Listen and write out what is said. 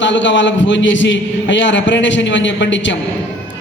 తాలూకా వాళ్ళకు ఫోన్ చేసి అయ్యా రిప్రజెంటేషన్ ఇవ్వని చెప్పండి ఇచ్చాం.